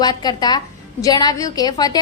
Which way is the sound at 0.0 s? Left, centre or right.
Centre.